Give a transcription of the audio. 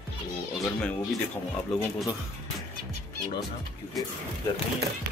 तो अगर मैं वो भी दिखाऊँ आप लोगों को तो थोड़ा सा, क्योंकि गर्मी है।